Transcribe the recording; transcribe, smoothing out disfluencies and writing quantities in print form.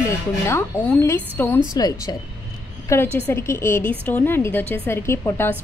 లేకుండా ఓన్లీ స్టోన్స్లో ఇచ్చారు. ఇక్కడ వచ్చేసరికి AD stone and ఇది వచ్చేసరికి పొటాస్.